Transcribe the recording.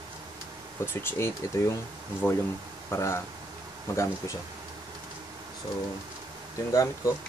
Foot switch 8, ito yung volume para magamit ko siya. So, ito yung gamit ko.